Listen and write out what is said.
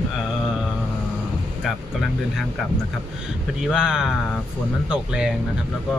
กลับกำลังเดินทางกลับนะครับพอดีว่าฝนมันตกแรงนะครับ แล้วก็